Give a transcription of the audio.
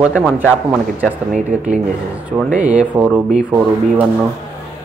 పోతే మన చేప మనకి ఇచ్చేస్తారు నీట్గా క్లీన్ చేసేసి. చూడండి A4, B4, B1.